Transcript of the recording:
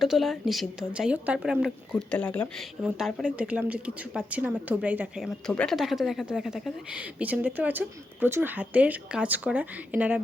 তোলা নিষিদ্ধ। যাই হোক, তারপরে আমরা ঘুরতে লাগলাম এবং তারপরে দেখলাম যে কিছু পাচ্ছি না, আমার থোবড়াই দেখাই। আমার থোবড়াটা দেখাতে দেখাতে দেখাতে দেখাতে পিছনে দেখতে পাচ্ছ প্রচুর হাতের কাজ করা এনারা।